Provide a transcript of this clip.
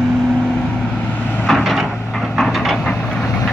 (no speech)